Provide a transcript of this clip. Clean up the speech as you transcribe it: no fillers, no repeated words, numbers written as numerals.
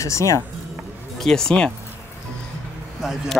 Assim, ó. Aqui assim, ó.